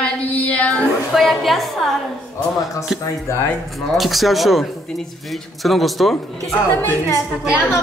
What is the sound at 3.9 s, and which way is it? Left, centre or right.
Speech, centre.